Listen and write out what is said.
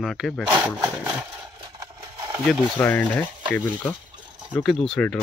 बना के back fold करेंगे। ये दूसरा एंड है केबल का, जो कि दूसरे ड्रम।